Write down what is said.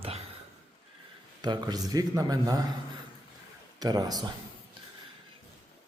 Також з вікнами на терасу.